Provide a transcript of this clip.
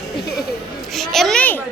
એમ નહીં.